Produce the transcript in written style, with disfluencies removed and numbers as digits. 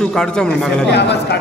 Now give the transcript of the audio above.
काडचो म्हणून मागला.